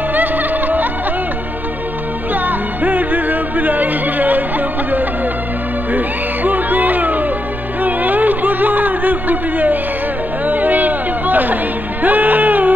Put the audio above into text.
എന്റെ തമ്പുരാനെ, കൊണ്ടുപോയോ, കൊണ്ടുപോയോ എന്റെ കുട്ടിനെ. വിട്ടുപോയി.